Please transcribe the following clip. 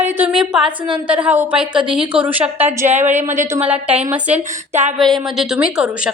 तुम्ही 5 नंतर हा उपाय कधीही करू शकता. ज्या वेळेमध्ये तुम्हाला टाईम असेल त्या वेळेमध्ये तुम्ही करू शकता.